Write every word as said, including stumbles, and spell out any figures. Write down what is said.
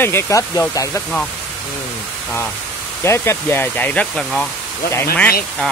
Cái kết vô chạy rất ngon. Ừ. À, chế kết về chạy rất là ngon, rất chạy mát. À.